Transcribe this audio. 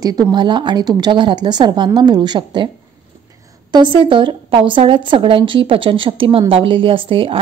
ती तुम्हाला आणि तुमच्या घरातल्या सर्वांना मिळू शकते. तसे तर पावसाळ्यात सगळ्यांची पचनशक्ती मंदावलेली असते.